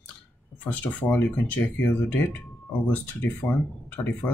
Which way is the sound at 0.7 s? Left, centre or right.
Left.